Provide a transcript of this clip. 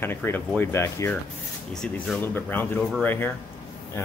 Kind of create a void back here. You see these are a little bit rounded over right here.